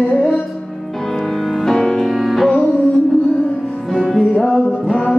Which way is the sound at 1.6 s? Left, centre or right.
Centre.